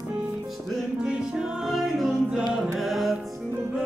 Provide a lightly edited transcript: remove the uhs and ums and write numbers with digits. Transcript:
Stimmt dich ein, unser Herz zu.